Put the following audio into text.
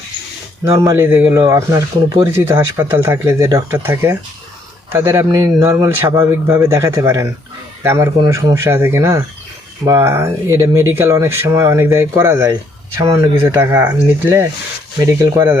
Normally যেগুলো আপনার কোনো পরিচিত হাসপাতাল থাকলে যে ডক্টর থাকে তাদের আপনি নর্মাল স্বাভাবিকভাবে দেখাতে পারেন যে আমার কোনো সমস্যা আছে কি না, বা এটা মেডিকেল অনেক সময় অনেক জায়গায় করা যায়, সামান্য কিছু টাকা নিলে মেডিকেল করা যায়।